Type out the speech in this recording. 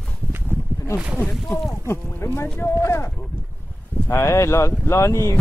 Remaja ya. Hai, lo ni.